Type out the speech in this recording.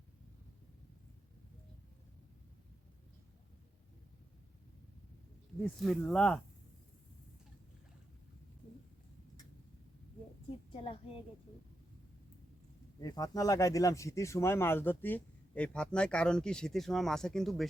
বিসমিল্লাহ। ছিপ চালা হয়ে গেছে। এই ফাতনা লাগাই দিলাম শীতের সময় মাছ ধরতে। এই ফাতনায় কারণ কি, শীতের সময় মাছে কিন্তু বেশি।